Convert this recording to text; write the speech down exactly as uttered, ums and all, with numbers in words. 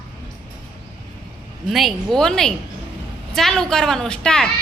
નહીં, ગો નહીં, ચાલુ કરવાનું, સ્ટાર્ટ.